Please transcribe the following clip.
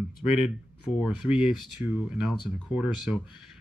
It's rated for 3/8 to an ounce and a quarter. So